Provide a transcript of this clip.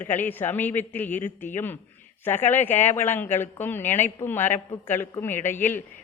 சமீபத்தில் இருத்தியும் சகல கேவலங்களுக்கும் நினைப்பு மறப்புகளுக்கும் இடையில்.